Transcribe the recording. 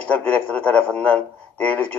Məktəb direktoru tərəfindən deyilir ki,